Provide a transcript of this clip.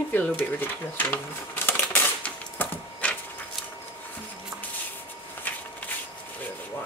I feel a little bit ridiculous reading. Get rid of the white.